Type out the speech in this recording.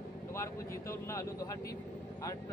ᱱᱚᱣᱟ ᱨᱮᱠᱚ ᱡᱤᱛᱟᱹᱣ ᱞᱮᱱᱟ ᱟᱞᱩ ᱫᱚᱦᱟ ᱴᱤᱢ᱾ ᱟᱨ